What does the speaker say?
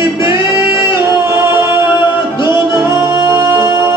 Тебе, Адонай.